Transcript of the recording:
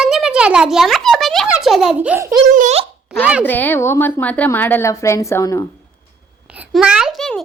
ಬನ್ನಿ ಮಜಾಲಾದಿಯ ಮತ್ತೆ ಬನ್ನಿ ಮಜಾಲಾದಿ ಇಲ್ಲಿ. ಆದ್ರೆ ಹೋಮ್ವರ್ಕ್ ಮಾತ್ರ ಮಾಡಲ್ಲ ಫ್ರೆಂಡ್ಸ್ ಅವನು. ಮಾಡ್ತೀನಿ.